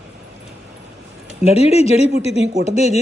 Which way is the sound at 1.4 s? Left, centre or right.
Centre.